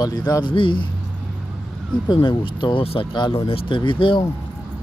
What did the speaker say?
Casualidad vi y pues me gustó sacarlo en este video.